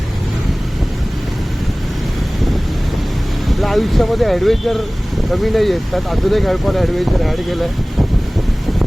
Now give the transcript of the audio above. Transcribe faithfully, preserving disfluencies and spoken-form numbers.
आपल्या आयुष्यामध्ये ॲडव्हेंचर कमी नाही आहेत, त्यात अजून एक आपण ॲडव्हेंचर ॲड केलं आहे.